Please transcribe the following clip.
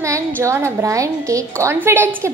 Man John Abraham के confidence के।